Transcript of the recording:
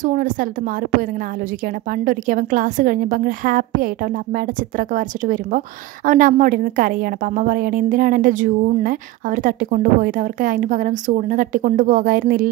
Soon ഒരു സ്ഥലത്ത് മാറിപ്പോയതിങ്ങനെ ആലോചിക്കുകയാണ്. പണ്ടൊരിക്കൽ അവൻ ക്ലാസ് കഴിഞ്ഞ് ഭയങ്കര ഹാപ്പി ആയിട്ട് അവന്റെ അമ്മയുടെ ചിത്രമൊക്കെ വരച്ചിട്ട് വരുമ്പോൾ അവന്റെ അമ്മ അവിടെ ഇരുന്ന് കരയുകയാണ്. അപ്പോൾ അമ്മ പറയുകയാണ്, എന്തിനാണ് എന്റെ ജൂണിനെ അവർ തട്ടിക്കൊണ്ട് പോയത്, അവർക്ക് അതിന് പകരം സൂണിനെ തട്ടിക്കൊണ്ട് പോകായിരുന്നില്ല.